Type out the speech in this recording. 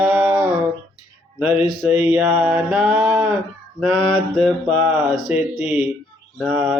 નરસૈયાના નાથ પાસેથી ના.